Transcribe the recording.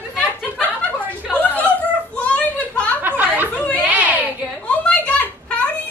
Empty popcorn cup. Who's overflowing with popcorn? Who is Meg. Oh my god, how do